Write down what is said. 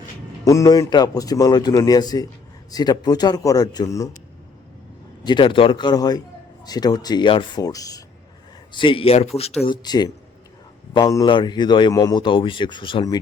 উন্নয়নটা পশ্চিমবাংলার জন্য নিয়ে আসে, সেটা প্রচার করার জন্য যেটার দরকার হয় সেটা হচ্ছে এয়ারফোর্স। সেই এয়ারফোর্সটা হচ্ছে বাংলার হৃদয়ে মমতা অভিষেক সোশ্যাল মিডিয়া।